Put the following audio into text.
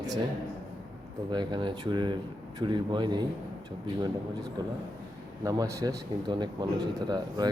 আছে, তবে এখানে চুরির ভয় নেই। 24 ঘন্টা মসজিদ খোলা। নামাজ শেষ, কিন্তু অনেক মানুষই তারা রয়ে।